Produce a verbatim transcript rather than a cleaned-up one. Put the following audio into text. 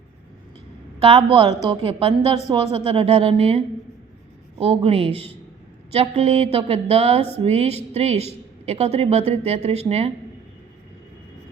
કાબર તો કે પંદર, સોળ, સત્તર, અઢાર અને ઓગણીસ. ચકલી તો કે દસ, વીસ, ત્રીસ, એકત્રીસ, બત્રીસ, તેત્રીસ ને.